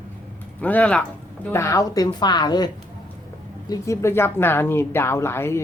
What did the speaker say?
นั่นแหละ ดาวเต็มฟ้าเลย ระยิบระยับหนานี่ดาวหลาย